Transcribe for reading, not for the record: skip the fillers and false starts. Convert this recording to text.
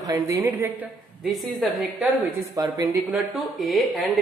Find the unit vector. This is the vector which is perpendicular to A and